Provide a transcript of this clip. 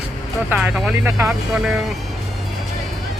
ตัวสาย200 ลิตรนะครับอีกตัวหนึ่ง